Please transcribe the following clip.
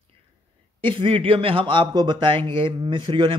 इस वीडियो में हम आपको बताएंगे मिस्रियों ने।